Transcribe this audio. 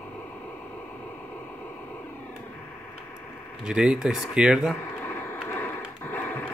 Direita, esquerda.